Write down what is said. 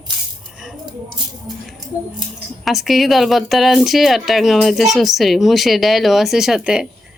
আজকে কি দল ভর্তা রাঁধছি আর ট্যাংরা মাছের চচ্চড়ি, মুসের ডাইলও আছে সাথে।